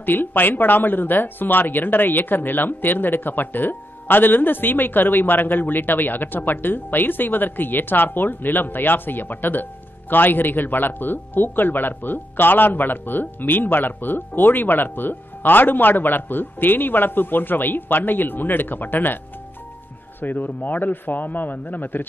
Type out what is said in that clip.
பயன்படாமல் இருந்த சுமார் 2.5 ஏக்கர் நிலம் தேர்ந்தெடுக்கப்பட்டு அதிலிருந்த சீமை கருவை மரங்கள் உள்ளிட்டவை அகற்றப்பட்டு பயிர் செய்வதற்கு ஏற்றாற்போல் நிலம் தயார் செய்யப்பட்டது. காய்கறிகள் வளர்ப்பு, பூக்கள் வளர்ப்பு, காளான் வளர்ப்பு, மீன் வளர்ப்பு, கோழி வளர்ப்பு, ஆடு மாடு வளர்ப்பு, தேனீ வளர்ப்பு போன்றவை பண்ணையில் முன்னெடுக்கப்பட்டன. ஸோ இது ஒரு மாடல் ஃபார்மாக வந்து நம்ம திருச்சி.